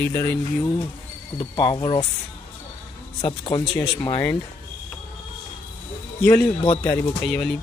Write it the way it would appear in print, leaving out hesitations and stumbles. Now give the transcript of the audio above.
Leader in You, the power of subconscious mind. ये वाली बहुत प्यारी बुक है, ये वाली।